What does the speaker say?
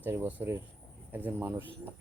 বছরের একজন মানুষ।